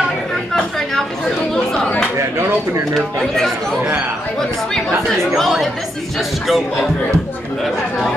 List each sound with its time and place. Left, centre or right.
1.5 s chatter: centre
2.1 s speech: right
2.9 s speech: centre
5.4 s speech: centre